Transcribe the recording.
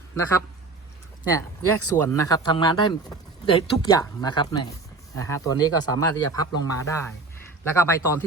นะครับ เนี่ยแยกส่วนนะครับทำงานได้ทุกอย่างนะครับเนี่ยนะฮะตัวนี้ก็สามารถที่จะพับลงมาได้ แล้วก็ไปตอนที่